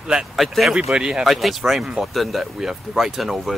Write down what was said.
Let everybody have. I think it's very important that we have the right turnover.